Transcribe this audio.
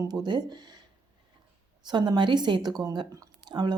போது. ஸோ அந்த மாதிரி சேர்த்துக்கோங்க. அவ்வளோ.